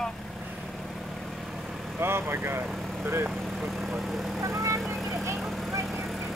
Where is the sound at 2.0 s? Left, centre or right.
Right.